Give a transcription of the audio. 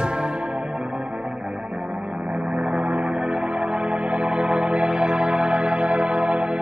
(no speech)